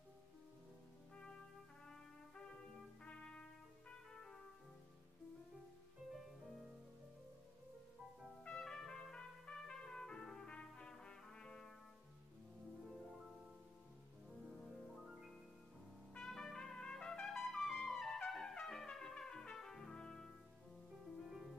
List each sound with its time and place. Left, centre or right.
1.1 s brass instrument: centre
3.0 s brass instrument: centre
4.1 s music: centre
6.1 s music: centre
8.5 s trumpet: centre
10.5 s brass instrument: centre
15.0 s music: centre
16.2 s trumpet: centre
21.2 s music: centre